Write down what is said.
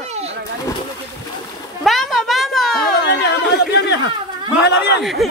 ¡Vamos, vamos! Muévela bien, vieja, muévela bien.